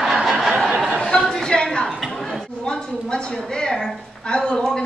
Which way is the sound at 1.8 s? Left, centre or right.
Centre.